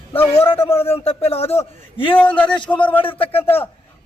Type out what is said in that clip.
ನಾವು ಹೋರಾಟ ಮಾಡೋದೇನು ತಪ್ಪಿಲ್ಲ. ಅದು ಈ ಒಂದು ಹರೀಶ್ ಕುಮಾರ್ ಮಾಡಿರ್ತಕ್ಕಂಥ.